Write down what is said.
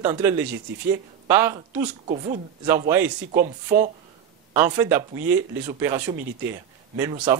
En train de le justifier par tout ce que vous envoyez ici comme fonds en fait d'appuyer les opérations militaires. Mais nous savons.